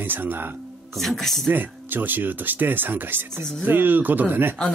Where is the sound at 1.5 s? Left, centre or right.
Right.